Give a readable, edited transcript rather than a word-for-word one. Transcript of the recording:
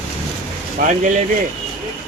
पान jalebi.